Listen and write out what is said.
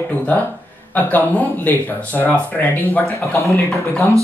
To the accumulator. So after adding, what accumulator becomes?